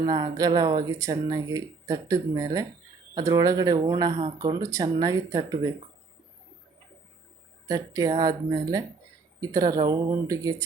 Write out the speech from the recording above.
ಅಗಲವಾಗಿ ಚೆನ್ನಾಗಿ ತಟ್ಟಿದ ಮೇಲೆ ಅದರೊಳಗಡೆ ಹೂರಣ ಹಾಕ್ಕೊಂಡು ಚೆನ್ನಾಗಿ ತಟ್ಟಬೇಕು. ತಟ್ಟಿ ಆದಮೇಲೆ ಈ ಥರ ರೌಂಡಿಗೆ.